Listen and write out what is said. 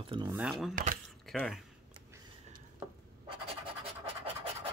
Nothing on that one. Okay.